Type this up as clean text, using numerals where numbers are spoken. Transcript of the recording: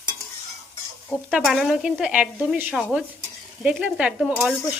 কোপ্তা বানানো কিন্তু একদমই সহজ, দেখলেন তো একদম অল্প।